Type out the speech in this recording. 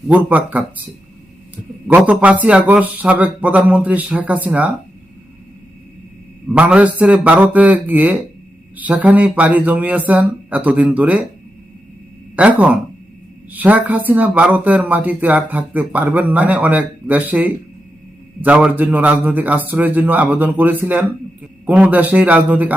ঘুরপাক খাচ্ছে। গত 5ই আগস্ট সাবেক প্রধানমন্ত্রী শেখ হাসিনা বাংলাদেশ ছেড়ে ভারতে গিয়ে সেখানেই পাড়ি জমিয়েছেন এতদিন ধরে। এখন শেখ হাসিনা ভারতের মাটিতে আর থাকতে পারবেন না। অনেক দেশেই যাওয়ার জন্য রাজনৈতিক আশ্রয়ের জন্য আবেদন করেছিলেন, কোনো দেশেই রাজনৈতিক।